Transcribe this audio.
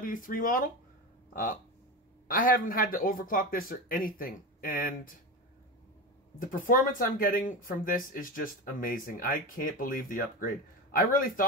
W3 model. I haven't had to overclock this or anything, and the performance I'm getting from this is just amazing. I can't believe the upgrade. I really thought